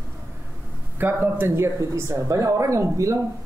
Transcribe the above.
God not done yet with Israel. Banyak orang yang bilang.